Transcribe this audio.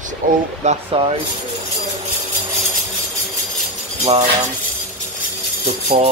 Oh, that side. Laram. The